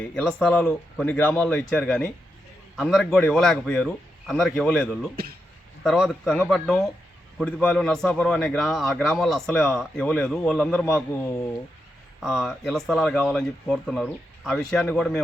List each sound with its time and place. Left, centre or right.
0.0 s a man's voice: centre
5.1 s speech: right
5.8 s a man's voice: centre
12.2 s a man's voice: centre